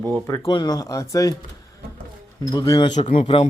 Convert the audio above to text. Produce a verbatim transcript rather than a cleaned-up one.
Було прикольно, а цей будиночок, ну, прям.